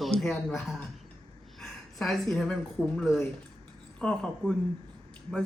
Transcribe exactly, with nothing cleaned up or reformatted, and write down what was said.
ตัวแทนว่า ใช้สิทธิ์ให้มันคุ้มเลย ก็ขอบคุณ